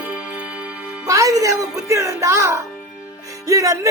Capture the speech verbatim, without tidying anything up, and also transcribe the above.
வாயுதேவ புத்திரன் இருந்தா என் அண்ணன்.